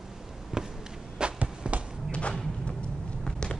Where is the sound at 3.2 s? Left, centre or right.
Centre.